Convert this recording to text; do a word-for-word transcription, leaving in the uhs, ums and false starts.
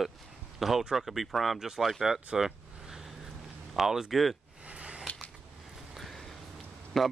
But the whole truck will be primed just like that, so all is good. Not